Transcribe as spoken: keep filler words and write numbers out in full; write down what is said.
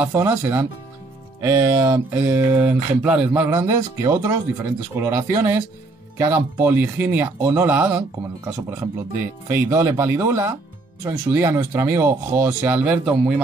Zona se dan eh, eh, ejemplares más grandes que otros, diferentes coloraciones, que hagan poliginia o no la hagan, como en el caso, por ejemplo, de Pheidole pallidula. Eso en su día nuestro amigo José Alberto, muy